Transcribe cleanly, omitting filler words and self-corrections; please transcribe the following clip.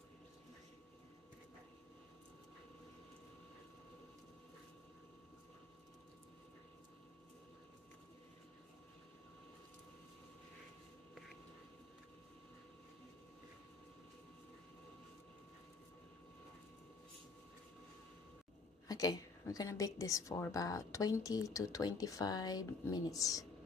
Okay, we're gonna bake this for about 20 to 25 minutes.